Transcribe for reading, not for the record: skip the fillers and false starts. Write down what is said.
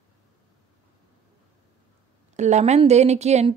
lemon దేనికి అంటే